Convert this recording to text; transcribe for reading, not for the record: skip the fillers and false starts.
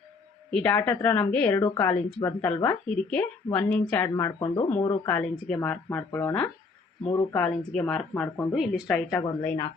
ಈ ಡಾಟ್ ಹತ್ರ ನಮಗೆ 2.25 ಇಂಚ್ ಬಂತಲ್ವ, ಇದಕ್ಕೆ 1 ಇಂಚ್ ಆ್ಯಡ್ ಮಾಡಿಕೊಂಡು 3.25 ಇಂಚ್ಗೆ ಮಾರ್ಕ್ ಮಾಡ್ಕೊಳ್ಳೋಣ. 3.25 ಇಂಚ್ಗೆ ಮಾರ್ಕ್ ಮಾಡಿಕೊಂಡು ಇಲ್ಲಿ ಸ್ಟ್ರೈಟಾಗಿ ಒಂದು ಲೈನ್.